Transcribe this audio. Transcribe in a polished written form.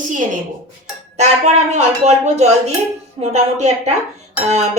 মিশিয়ে নেব। তারপর আমি অল্প অল্প জল দিয়ে মোটামুটি একটা